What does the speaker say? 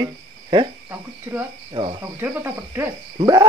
Heh? Tahu gejrot. Oh. Tahu gejrot apa tahu pedes? Mbak.